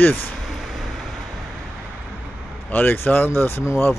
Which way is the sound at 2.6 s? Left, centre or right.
Left.